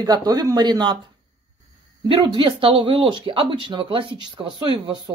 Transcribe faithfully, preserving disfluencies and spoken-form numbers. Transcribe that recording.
Приготовим маринад. Беру две столовые ложки обычного классического соевого соуса.